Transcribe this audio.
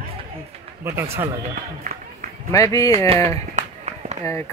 But अच्छा लगा। मैं भी।